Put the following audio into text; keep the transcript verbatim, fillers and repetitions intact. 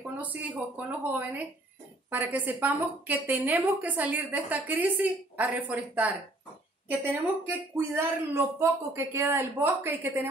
Con los hijos, con los jóvenes, para que sepamos que tenemos que salir de esta crisis a reforestar, que tenemos que cuidar lo poco que queda del bosque y que tenemos